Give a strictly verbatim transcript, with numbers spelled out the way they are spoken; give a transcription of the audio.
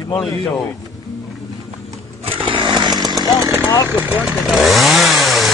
Molim te ovo. Malo sklonite da.